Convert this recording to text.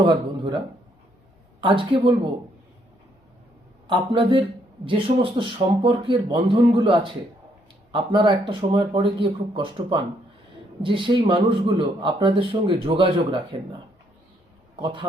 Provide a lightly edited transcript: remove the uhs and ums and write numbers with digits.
ধন্যবাদ বন্ধুরা। আজকে বলবো আপনাদের যে সমস্ত সম্পর্কের বন্ধনগুলো আছে, আপনারা একটা সময়ের পরে গিয়ে খুব কষ্ট পান যে সেই মানুষগুলো আপনাদের সঙ্গে যোগাযোগ রাখেন না, কথা।